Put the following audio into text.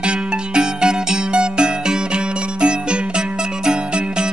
(no speech)